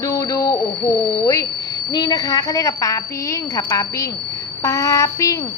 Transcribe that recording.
ดูดูโอ้โห นี่นะคะเขาเรียกว่าปลาปิ้งค่ะปลาปิ้งปลาปิ้ง